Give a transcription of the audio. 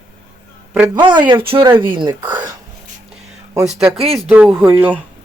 Придбала я вчора віник. Ось такий з довгою.